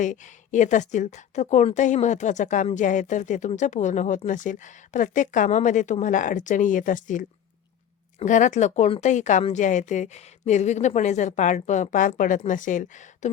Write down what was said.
येत असतील तर कोणतंही महत्त्वाचं काम जे आहे तर ते तुमचं पूर्ण होत नसेल. प्रत्येक कामामध्ये तुम्हाला अडचणी येत असतील. घरातलं कोणतंही काम जे आहे ते निर्विघ्नपणे जर पार पडत नसेल.